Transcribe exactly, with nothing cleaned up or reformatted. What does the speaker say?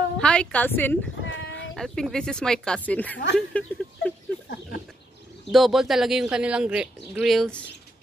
Hi, cousin. I think this is my cousin. Double talaga yung kanilang gri- grills.